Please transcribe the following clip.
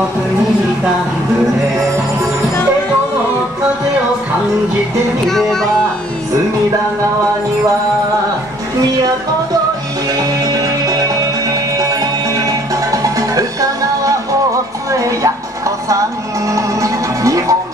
国みかん船、江戸の風を感じてみれば、隅田川には都鳥。深川大津へやっこさん、日本。